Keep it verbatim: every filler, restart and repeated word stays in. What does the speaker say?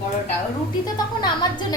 পরোটা, রুটি তো তখন আমার জন্য।